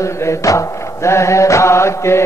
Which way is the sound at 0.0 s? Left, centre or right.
Left.